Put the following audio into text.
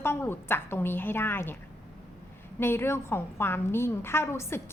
ต้องหลุดจากตรงนี้ให้ได้เนี่ย ในเรื่องของความนิ่ง ถ้ารู้สึก